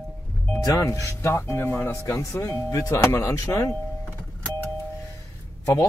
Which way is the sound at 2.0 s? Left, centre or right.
Left.